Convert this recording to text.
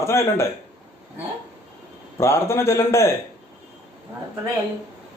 പ്രാർത്ഥന ചെല്ലണ്ടേ? ഏ? പ്രാർത്ഥന ചെല്ലണ്ടേ? പ്രാർത്ഥനയല്ലേ.